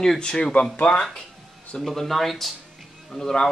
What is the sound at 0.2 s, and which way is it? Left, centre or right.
Speech, left.